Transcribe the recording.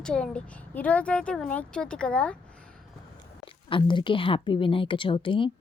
చేయండి. ఈరోజు అయితే వినాయక చవితి కదా. అందరికీ హ్యాపీ వినాయక చవితి.